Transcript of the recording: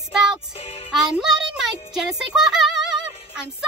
Spout. I'm letting my je ne sais quoi out. I'm so